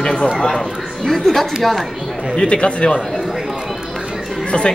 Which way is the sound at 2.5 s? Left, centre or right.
Left.